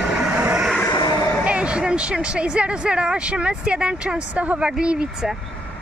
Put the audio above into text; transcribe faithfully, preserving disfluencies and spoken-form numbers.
E siedemdziesiąt sześć zero zero osiem S jeden Częstochowa Gliwice.